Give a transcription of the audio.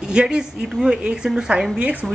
Here is e to the x into sin bx.